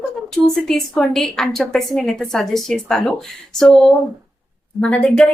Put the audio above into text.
కొంచెం చూసి తీసుకోండి అని చెప్పేసి నేనైతే సజెస్ట్ చేస్తాను. సో మన దగ్గర.